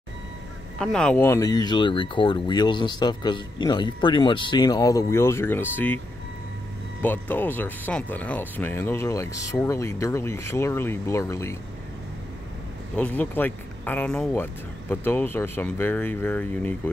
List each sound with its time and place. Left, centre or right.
0.7 s speech: centre
7.0 s speech: centre
12.9 s speech: centre